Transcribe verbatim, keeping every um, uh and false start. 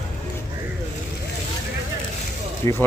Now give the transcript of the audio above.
Three four.